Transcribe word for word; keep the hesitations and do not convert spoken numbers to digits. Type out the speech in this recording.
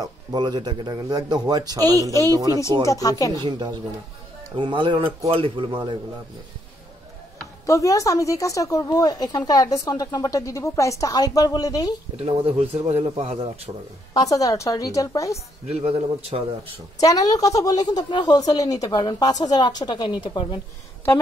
বলো যেটাকে, এটা কিন্তু একদম হোয়াইট সাদা, কিন্তু এই এই একদম অনেক কোয়ালিটি, এই ফিনিশিংটা থাকে না। ফিনিশিংটা আসবে না। এবং মালের অনেক কোয়ালিটিফুল মাল এগুলো আপনার। তো ভিউয়ার্স, আমি যে কাজটা করব, এখানকার অ্যাড্রেস কন্ট্যাক্ট নাম্বারটা দিয়ে দিব। প্রাইসটা আরেকবার বলে দেই, এটা আমাদের হোলসেল প্রাইস হলো পাঁচ হাজার আটশো টাকা। পাঁচ হাজার আটশো। হুম retail price, retail price হলো আমার ছয় হাজার আটশো। চ্যানেলের কথা বললে কিন্তু আপনারা হোলসেলে নিতে পারবেন, পাঁচ হাজার আটশো টাকায় নিতে পারবেন। তো আমি।